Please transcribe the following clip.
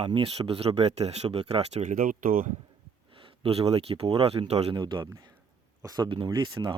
А міст, щоб зробити, щоб краще виглядав, то дуже великий поворот, він теж неудобний. Особливо в лісі на.